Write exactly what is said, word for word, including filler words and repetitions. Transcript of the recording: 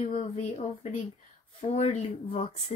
We will be opening four loot boxes.